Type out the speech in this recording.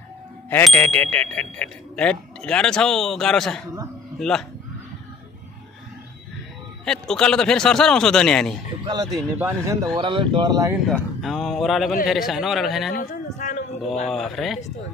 Hat hat hat hat hat hat hat, गाह्रो छ हौ, गाह्रो छ। ल हेट, उकालो त फेरि सरसर आउँछ त नि। अनि उकालो त हिँड्ने बानी छ नि त, ओह्रालो डर लाग्यो नि त। ओह्रालो पनि फेरि सानो ओह्रालो छैन नि। बाफ्रे।